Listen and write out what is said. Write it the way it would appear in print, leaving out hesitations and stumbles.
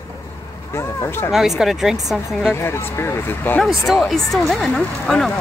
Yeah, the first time. Now he's got to drink something. Look. He had it speared with his bottom. No, he's still there, no? Oh, no.